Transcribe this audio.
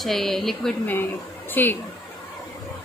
अच्छा, ये लिक्विड में है, ठीक है।